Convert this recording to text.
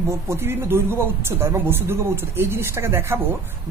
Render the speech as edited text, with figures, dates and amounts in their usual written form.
প্রতিবিম্বের দৈর্ঘ্য বা উচ্চতা এবং বস্তুর দৈর্ঘ্য বা উচ্চতা, এই জিনিসটাকে দেখাবো।